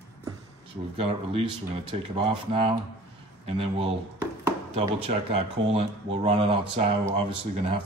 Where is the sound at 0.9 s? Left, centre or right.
Centre.